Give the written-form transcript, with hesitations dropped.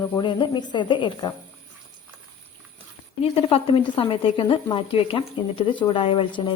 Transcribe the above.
കൂടി ഒന്ന് മിക്സ് ചെയ്ത് എടുക്കാം. ഇനി ഇതൊരു 10 മിനിറ്റ് സമയത്തേക്കൊന്ന് മാറ്റി വെക്കാം. എന്നിട്ടിത് ചൂടായ വെളിച്ചെണ്ണ.